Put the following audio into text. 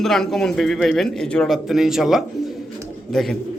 Uncommon baby পাইবেন এই জোড়াটার ইনশাল্লাহ। দেখেন।